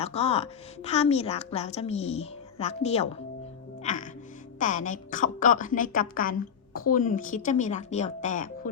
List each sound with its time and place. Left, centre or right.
0.0 s a woman's voice: centre
3.8 s music: centre
4.6 s speech: centre